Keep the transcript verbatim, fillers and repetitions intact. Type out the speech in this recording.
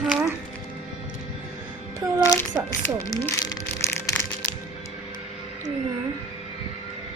คะ เพิ่งเริ่มสะสม นี่นะ